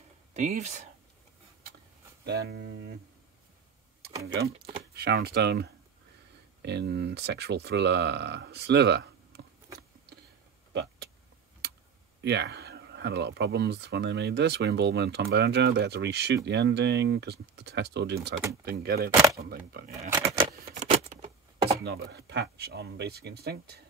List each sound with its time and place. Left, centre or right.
0.3 s speech: right
2.2 s speech: right
4.5 s speech: right
4.9 s speech: right
10.7 s vehicle: right
12.2 s speech: right
20.1 s a sound: centre
20.6 s a sound: right
21.7 s speech: right